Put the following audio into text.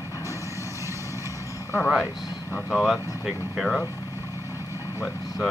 Alright, that's all that's taken care of. Let's